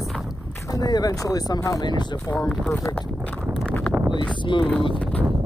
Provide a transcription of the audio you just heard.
And they eventually somehow managed to form perfectly smooth.